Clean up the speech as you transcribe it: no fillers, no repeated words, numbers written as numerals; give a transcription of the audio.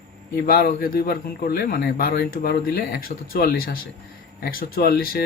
এই 12কে দুইবার গুণ করলে মানে 12 ইন্টু 12 দিলে 144 আসে। 144-এ।